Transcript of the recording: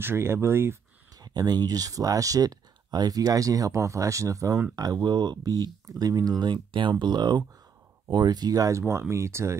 I believe, and then you just flash it. If you guys need help on flashing the phone, I will be leaving the link down below. Or if you guys want me to